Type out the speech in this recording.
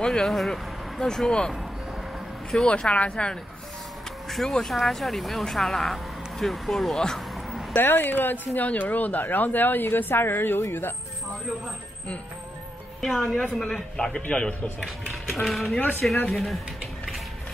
我觉得它是那水果沙拉馅里，水果沙拉馅里没有沙拉，只有菠萝。咱要一个青椒牛肉的，然后咱要一个虾仁鱿鱼的。好，6块。嗯。你好，你要什么嘞？哪个比较有特色？你要咸的甜的？